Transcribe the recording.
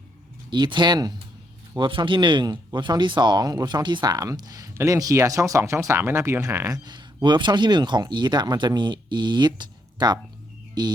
Eaten verb ช่องที่ 1 verb ช่องที่ 2 verb ช่องที่ 3 นักเรียนเคลียร์ช่อง 2 ช่อง 3 ไม่น่ามีปัญหา verb ช่องที่ 1 ของ eat อ่ะมันจะมี eat กับ